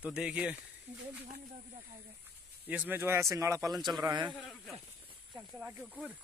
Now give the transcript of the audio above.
तो देखिए इसमें जो है सिंगाड़ा पालन चल रहा है। चल चल आगे कूद।